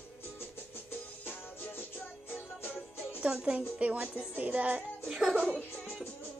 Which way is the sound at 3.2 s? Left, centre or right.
Right.